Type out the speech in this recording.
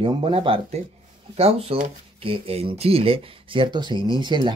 Bonaparte causó que en Chile, ¿cierto?, se inicien las